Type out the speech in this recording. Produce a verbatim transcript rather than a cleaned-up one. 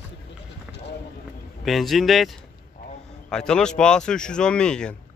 Бензин дейт. Айтылыш баасы үч жүз он миң экен.